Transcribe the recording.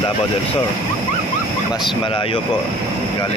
Davao del Sur. Mas malayo po. Galing.